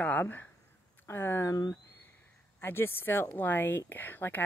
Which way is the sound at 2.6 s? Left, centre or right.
Left.